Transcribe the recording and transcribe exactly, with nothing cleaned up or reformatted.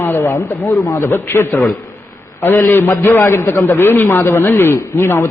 ಮಾಧವ ಅಂತ ಮೂರು ಮಾಧವ ಕ್ಷೇತ್ರಗಳು. ಅದರಲ್ಲಿ ಮಧ್ಯವಾಗಿರ್ತಕ್ಕಂಥ ವೇಣಿ ಮಾಧವನಲ್ಲಿ ನೀನು.